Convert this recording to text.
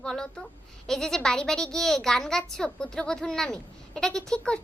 বলো তো, এই যে যে বাড়ি বাড়ি গিয়ে গান গাচ্ছ পুত্রবধূর নামে, এটা কি ঠিক করছো?